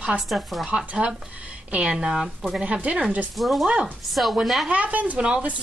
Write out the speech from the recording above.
Pasta for a hot tub, and we're going to have dinner in just a little while. So when that happens, when all this